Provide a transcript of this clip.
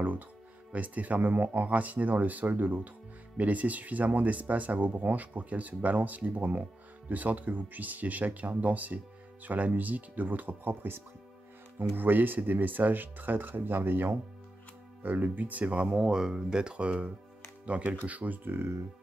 L'autre. Restez fermement enraciné dans le sol de l'autre, mais laissez suffisamment d'espace à vos branches pour qu'elles se balancent librement, de sorte que vous puissiez chacun danser sur la musique de votre propre esprit. Donc vous voyez, c'est des messages très très bienveillants. Le but, c'est vraiment d'être dans quelque chose de